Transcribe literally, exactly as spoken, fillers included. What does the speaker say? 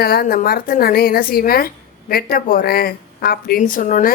அதனால் அந்த மரத்தை நான் என்ன செய்வேன், வெட்ட போகிறேன் அப்படின்னு சொன்னோன்னே.